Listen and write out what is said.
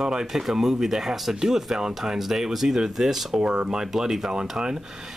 Thought I'd pick a movie that has to do with Valentine's Day. It was either this or My Bloody Valentine.